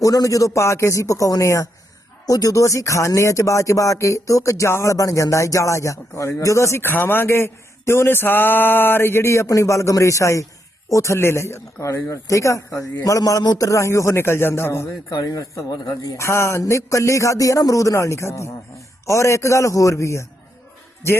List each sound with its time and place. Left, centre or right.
0.0 s speech: left
13.7 s speech: left
15.1 s speech: left